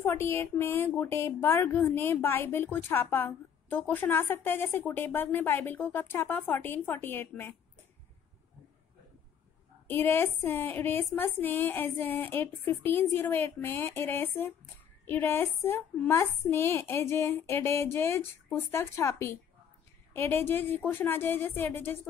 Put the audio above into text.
48 में गुटेनबर्ग ने बाइबल को छापा। तो क्वेश्चन आ सकता है जैसे गुटेनबर्ग ने बाइबल को कब छापा? 1448 में। इरेस्मस ने 1508 में इरेस्मस ने एडेजेज पुस्तक छापी। एडेजेज क्वेश्चन आ जाए जैसे एडेजेज।